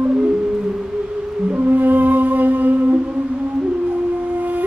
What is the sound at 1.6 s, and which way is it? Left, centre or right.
Music, right.